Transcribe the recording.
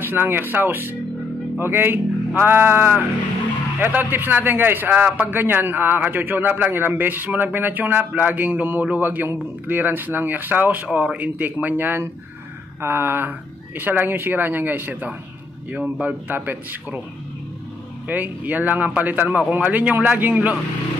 Ng exhaust. Okay? Ito ang tips natin, guys. Pag ganyan, ka-tune up lang, ilang beses mo nang pinatune up, laging lumuluwag yung clearance ng exhaust or intake man yan. Isa lang yung sira niyan, guys, ito. Yung valve tappet screw. Okay? Yan lang ang palitan mo. Kung alin yung laging